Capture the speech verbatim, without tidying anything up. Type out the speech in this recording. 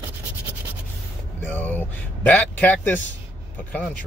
No. Bat, cactus, pecan tree.